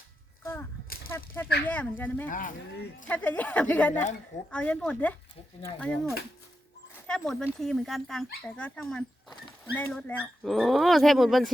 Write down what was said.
ก็แทบจะแย่เหมือนกันนะแม่ แทบจะแย่เหมือนกันนะ เอายันหมดเด้ เอายันหมด แทบหมดบัญชีเหมือนกันตังค์แต่ก็ช่างมัน มันได้ลดแล้ว โอ้แทบหมดบัญชี